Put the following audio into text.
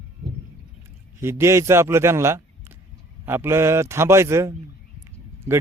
हे द्यायचं आपलं त्यांना, आपलं थांबायचं.